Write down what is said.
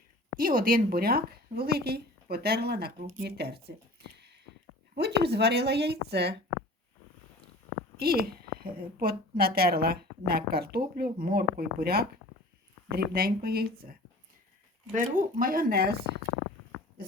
І один буряк великий потерла на крупній терці. Потім зварила яйце і натерла на картоплю, моркву і буряк дрібненько яйце. Беру майонез.